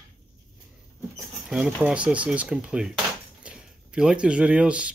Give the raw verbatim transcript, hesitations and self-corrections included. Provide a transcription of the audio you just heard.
And the process is complete. If you like these videos,